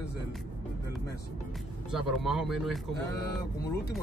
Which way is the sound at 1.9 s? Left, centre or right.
Centre.